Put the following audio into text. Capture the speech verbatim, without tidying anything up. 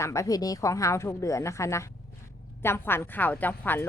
ตามประเพณีของเฮาทุกเดือนนะคะนะ จำขวัญเข่าจำขวัญ